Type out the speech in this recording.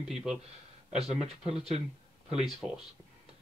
People as the Metropolitan Police Force.